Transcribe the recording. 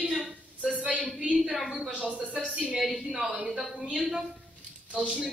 Со своим принтером вы, пожалуйста, со всеми оригиналами документов должны.